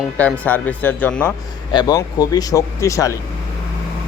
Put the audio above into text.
Time সার্ভিসের জন্য এবং খুবই শক্তিশালী।